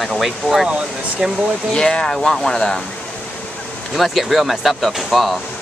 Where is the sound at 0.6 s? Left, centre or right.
Right.